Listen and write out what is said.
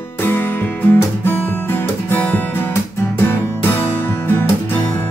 (no speech)